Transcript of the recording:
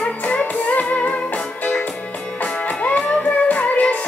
To do. Every word you